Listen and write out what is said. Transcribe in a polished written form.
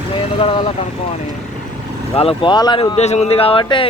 ఎందుకు అడగాల కనుక్కోమని. వాళ్ళకి పోవాలనే ఉద్దేశం ఉంది కాబట్టి.